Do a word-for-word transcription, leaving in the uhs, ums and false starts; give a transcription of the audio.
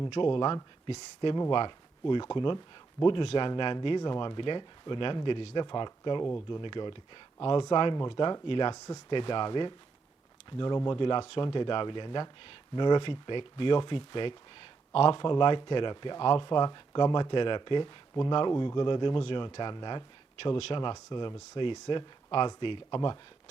Olan bir sistemi var uykunun. Bu düzenlendiği zaman bile önemli derecede farklılıklar olduğunu gördük. Alzheimer'da ilaçsız tedavi, nöromodülasyon tedavilerinden neurofeedback, biofeedback, alpha light terapi, alfa gamma terapi, bunlar uyguladığımız yöntemler. Çalışan hastalarımız sayısı az değil. Ama